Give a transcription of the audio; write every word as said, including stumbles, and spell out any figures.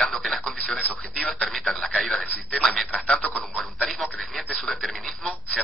Que las condiciones objetivas permitan la caída del sistema y mientras tanto con un voluntarismo que desmiente su determinismo, se